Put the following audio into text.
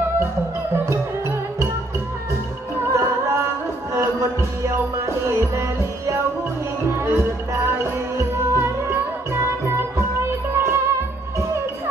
จะรักเธอคนเดียวไม่แลเลี้ยวหญิงอื่นใด รักนานนานไปแกล้งพี่